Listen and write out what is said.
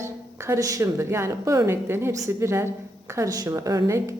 Karışımdır. Yani bu örneklerin hepsi birer karışımı örnek.